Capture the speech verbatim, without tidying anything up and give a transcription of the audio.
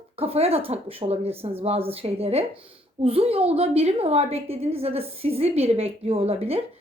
Kafaya da takmış olabilirsiniz bazı şeyleri. Uzun yolda biri mi var beklediğiniz ya da sizi biri bekliyor olabilir.